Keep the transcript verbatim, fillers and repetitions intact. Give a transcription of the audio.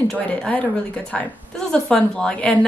Enjoyed it. I had a really good time. This was a fun vlog, and